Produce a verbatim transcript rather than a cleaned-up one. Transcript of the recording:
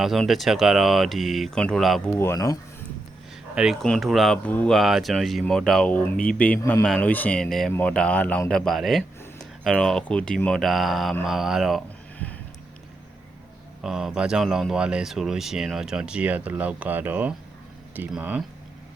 နောက်ဆုံးတစ်ချက်ကတော့ဒီ controller ဘူးပေါ့နော်။အဲ့ဒီ controller ဘူးကကျွန်တော်ဒီမော်တာကိုမီးပေးမှန်မှန်လို့ရှိရင်လည်းမော်တာကလောင်တတ်ပါတယ်အဲ့တော့အခုဒီမော်တာမှာကတော့အော်ဘာကြောင့်လောင်သွားလဲဆိုလို့ရှိရင်တော့ကျွန်တော်ကြည့်ရတဲ့လောက်ကတော့ဒီမှာ။